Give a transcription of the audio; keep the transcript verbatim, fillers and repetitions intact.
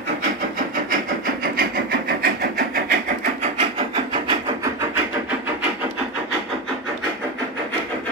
(no speech)